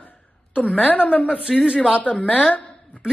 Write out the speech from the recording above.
तो मैं सीधी सी बात है, मैं।